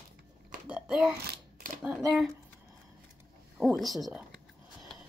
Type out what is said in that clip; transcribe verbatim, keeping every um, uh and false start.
Put that there. Put that there. Oh, this is a